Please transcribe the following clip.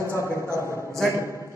Of vector field, isn't it?